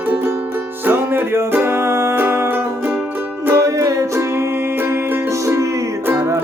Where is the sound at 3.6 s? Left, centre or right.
Right.